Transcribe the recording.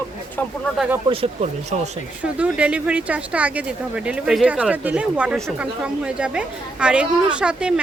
সম্পূর্ণ টাকা পরিশোধ করবেন, সমস্যা নেই। শুধু ডেলিভারি চার্জটা আগে দিতে হবে। ডেলিভারি চার্জটা দিলে অর্ডারটা কনফার্ম হয়ে যাবে। আর এগুলোর সাথে।